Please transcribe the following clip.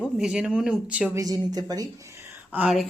ভেজে নেবো মানে উচ্ছেও ভেজে নিতে পারি। আর।